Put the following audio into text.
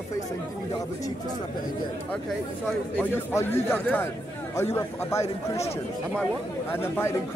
Face and give me the other cheek to slap it again. Okay, so are you that type? Are you an abiding Christian? Am I what? An abiding